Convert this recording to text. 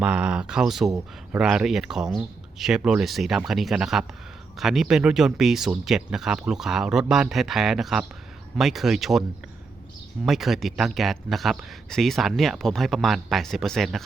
มาเข้าสู่รายละเอียดของเชฟโรเลตสีดำคันนี้กันนะครับ คันนี้เป็นรถยนต์ปี 07 นะครับคุณลูกค้ารถบ้านแท้ๆนะครับ ไม่เคยชน ไม่เคยติดตั้งแก๊สนะครับ สีสันเนี่ยผมให้ประมาณ 80%นะ